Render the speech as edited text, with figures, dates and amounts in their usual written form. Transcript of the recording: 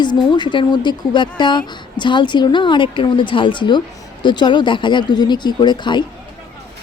মোমো, সেটার মধ্যে খুব একটা ঝাল ছিল না, আর একটার মধ্যে ঝাল ছিল। তো চলো দেখা যাক দুজনে কি করে খাই।